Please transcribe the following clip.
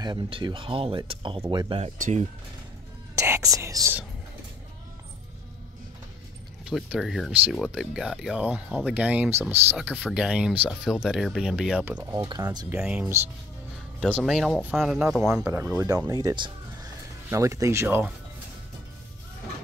Having to haul it all the way back to Texas. Look through here and see what they've got, y'all. All the games. I'm a sucker for games. I filled that Airbnb up with all kinds of games. Doesn't mean I won't find another one, but I really don't need it. Now look at these, y'all.